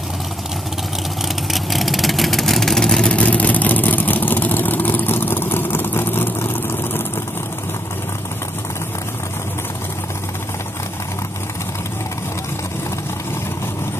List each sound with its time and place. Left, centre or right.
1.5 s vehicle: centre
3.1 s vehicle: left